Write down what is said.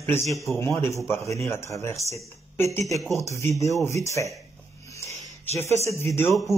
Plaisir pour moi de vous parvenir à travers cette petite et courte vidéo vite fait. J'ai fait cette vidéo pour